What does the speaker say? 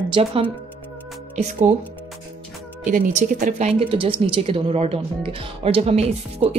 जब हम इसको इधर नीचे की तरफ लाएंगे तो जस्ट नीचे के दोनों रॉड ऑन होंगे, और जब हमें इसको